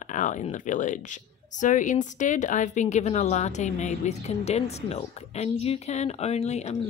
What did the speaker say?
out in the village. So instead, I've been given a latte made with condensed milk, and you can only imagine.